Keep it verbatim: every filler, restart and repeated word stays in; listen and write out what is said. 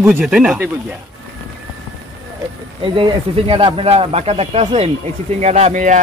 বুঝে, তাই না? বুঝিয়া। এই যে চিচিঙ্গাটা আপনারা বাঁকা দেখতে আছেন, এই চিচিঙ্গাটা আমি।